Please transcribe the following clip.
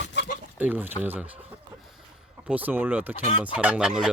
이거 저 녀석. 보스 몰래 어떻게 한번 사랑 나누려.